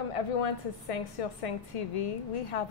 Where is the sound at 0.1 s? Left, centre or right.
Left.